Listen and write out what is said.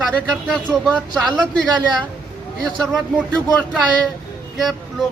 कार्यकर्त्यासोबत चालत निघाल्या, ही सर्वात मोठी गोष्ट आहे की.